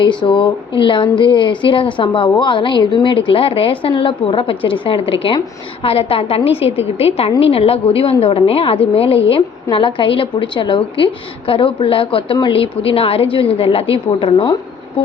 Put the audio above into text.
ரைஸோ இல்லை வந்து சீரக சம்பாவோ அதெல்லாம் எதுவுமே எடுக்கல. ரேஷனில் போடுற பச்சரிசி தான் எடுத்திருக்கேன். அதில் தண்ணி சேர்த்துக்கிட்டு தண்ணி நல்லா கொதி வந்த உடனே அது மேலேயே நல்லா கையில் பிடிச்ச அளவுக்கு கருவேப்பிலை, கொத்தமல்லி, புதினா அரிஞ்சு வச்சது எல்லாத்தையும் போட்டுறணும்.